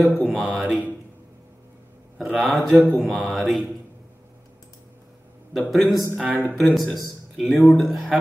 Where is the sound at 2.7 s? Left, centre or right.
Left.